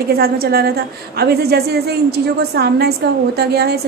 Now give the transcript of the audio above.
के साथ में चला रहा था। अब इसे जैसे जैसे इन चीज़ों का सामना इसका होता गया है।